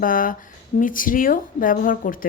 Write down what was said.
বা মিছরিও ব্যবহার করতে।